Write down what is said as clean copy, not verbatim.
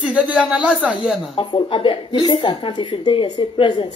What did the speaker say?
They dey analyze am here now. Abeg, the fake account, if you dey here, say present.